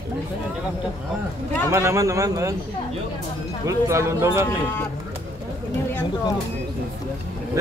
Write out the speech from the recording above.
Aman, aman, aman, aman. Gue terlalu dongak nih. Ini lihat dong.